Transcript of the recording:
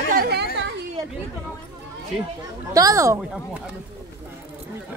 Tarjetas y el pito, ¿no? Sí. Todo.